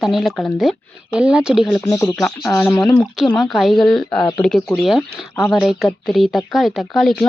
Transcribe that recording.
தண்ணியில் கலந்து எல்லா செடிகளுக்குமே கொடுக்கலாம். நம்ம வந்து முக்கியமாக காய்கள் பிடிக்கக்கூடிய அவரை, கத்திரி, தக்காளிக்கெலாம்.